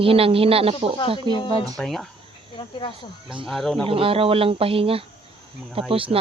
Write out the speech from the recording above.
Hinang-hina na po ka, Kuya Bads. Walang pahinga. Ilang piraso? Ilang araw na ako dito. Ilang araw walang pahinga. Tapos Mga hayop na.